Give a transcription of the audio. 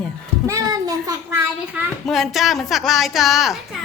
แม่มันเหมือนสักลายไหมคะ เหมือนจ้าเหมือนสักลายจ้า